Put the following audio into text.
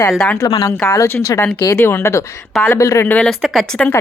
దాంట్లో మనం ఇంకా ఆలోచించడానికి ఏది ఉండదు. పాల బిల్లు 2000 వస్తే ఖచ్చితంగా.